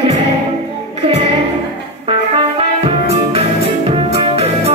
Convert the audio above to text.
Kre, kre.